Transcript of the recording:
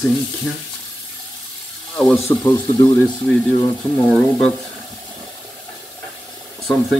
Sink here. I was supposed to do this video tomorrow, but something